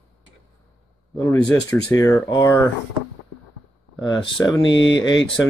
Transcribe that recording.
Little resistors here are 78,